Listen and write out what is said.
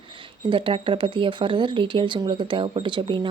இந்த டிராக்டரை பற்றிய ஃபர்தர் டீட்டெயில்ஸ் உங்களுக்கு தேவைப்பட்டுச்சு அப்படின்னா.